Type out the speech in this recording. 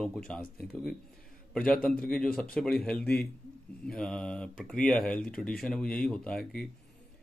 को चांस दें, क्योंकि प्रजातंत्र की जो सबसे बड़ी हेल्दी प्रक्रिया है, हेल्दी ट्रेडिशन है, वो यही होता है कि।